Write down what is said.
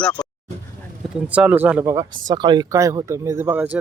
इथून चालू झालं बघा. सकाळी काय होतं मी बघा.